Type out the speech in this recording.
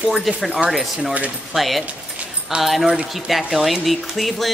Four different artists in order to play it. In order to keep that going, the Cleveland